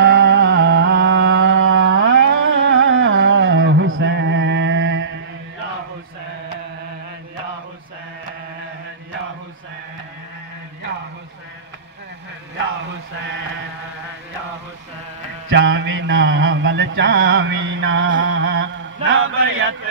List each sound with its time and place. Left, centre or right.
0.0 s music: right
15.5 s mantra: right